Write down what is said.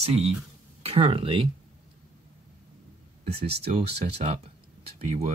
See, currently, this is still set up to be